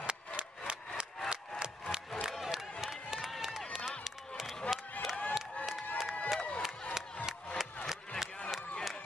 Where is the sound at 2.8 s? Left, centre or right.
Centre.